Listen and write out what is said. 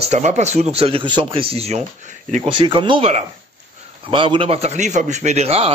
Stama Pasou, donc ça veut dire que sans précision, il est considéré comme non valable.